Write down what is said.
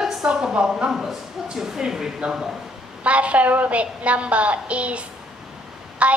Let's talk about numbers. What's your favorite number? My favorite number is